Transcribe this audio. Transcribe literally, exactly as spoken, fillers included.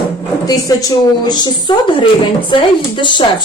тисячу шістсот гривень, цей дешевше.